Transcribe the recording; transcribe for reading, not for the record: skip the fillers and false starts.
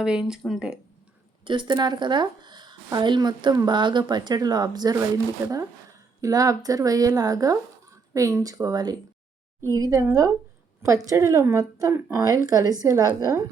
వేయించుకుంటే. చూస్తున్నారు కదా, ఆయిల్ మొత్తం బాగా పచ్చడిలో అబ్జర్వ్ అయింది కదా. ఇలా అబ్జర్వ్ అయ్యేలాగా వేయించుకోవాలి. ఈ విధంగా పచ్చడిలో మొత్తం ఆయిల్ కలిసేలాగా.